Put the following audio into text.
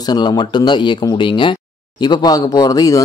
மட்டும்தான் இயக்க முடியுங்க. இப்போ பார்க்க போகிறது இது.